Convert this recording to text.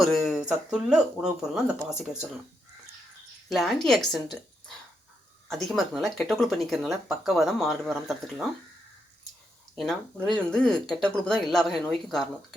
ஒரு சத்துள்ள உணவுப் பொருள்னா அந்த பாசிப்பயிறு சொல்லலாம். இதில் ஆன்டி ஆக்சிடென்ட் அதிகமாக இருக்கனால கெட்ட கொழுப்பு நீக்கிறதுனால பக்கவாதம், மாரடைப்பு வராமல் தடுத்துக்கலாம். ஏன்னா உடலில் வந்து கெட்ட கொழுப்பு தான் எல்லா வகை நோய்க்கும் காரணம்.